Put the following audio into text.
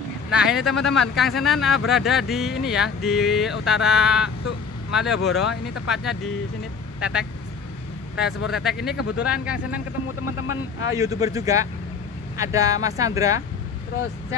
Nah, ini teman-teman, Kang Senan berada di ini ya, di utara tuh Malioboro. Ini tepatnya di sini Tetek, Rel Sepur Tetek. Ini kebetulan Kang Senan ketemu teman-teman YouTuber juga. Ada Mas Chandra. Terus.